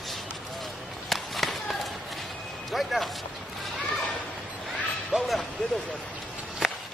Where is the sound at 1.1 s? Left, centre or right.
Centre.